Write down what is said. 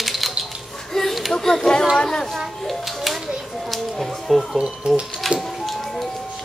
都快拍完了。台湾的一直翻。哦哦哦。